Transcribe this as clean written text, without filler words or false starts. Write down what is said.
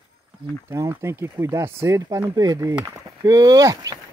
Então tem que cuidar cedo para não perder.